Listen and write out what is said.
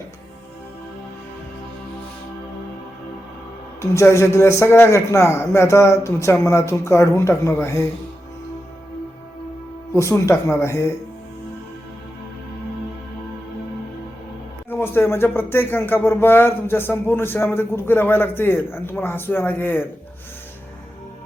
तुमच्या आयुष्यातील या सगळ्या घटना मी आता तुमच्या मनातून काढून टाकणार आहे, पुसून टाकणार आहे. मस्त आहे. म्हणजे प्रत्येक अंकाबरोबर तुमच्या संपूर्ण शरीरामध्ये गुदगुल्या व्हायला लागतील आणि तुम्हाला हसू यायला लागेल.